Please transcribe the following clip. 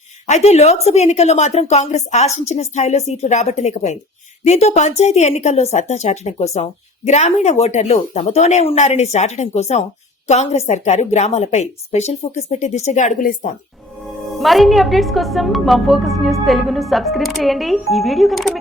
అయితే లోక్సభ ఎన్నికల్లో మాత్రం కాంగ్రెస్ ఆశించిన స్థాయిలో సీట్లు రాబట్టలేకపోయింది. దీంతో పంచాయతీ ఎన్నికల్లో సత్తా చాటడం కోసం, గ్రామీణ ఓటర్లు తమతోనే ఉన్నారని చాటడం కోసం కాంగ్రెస్ సర్కారు గ్రామాలపై స్పెషల్ ఫోకస్ పెట్టే దిశగా అడుగులేస్తోంది. మరిన్ని అప్డేట్స్ కోసం మా ఫోకస్ న్యూస్ తెలుగును సబ్స్క్రైబ్ చేయండి. ఈ వీడియో కనుక.